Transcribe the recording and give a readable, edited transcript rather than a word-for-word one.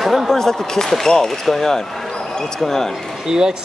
Kevin Burns like to kiss the ball. What's going on? What's going on? He likes.